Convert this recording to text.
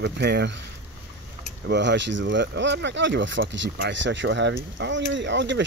With Pam about how she's a I'm like, I don't give a fuck if she's bisexual, have you? I don't give a